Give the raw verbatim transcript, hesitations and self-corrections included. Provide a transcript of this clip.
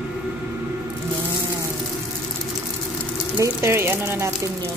Ayan. Later, i-ano na natin yung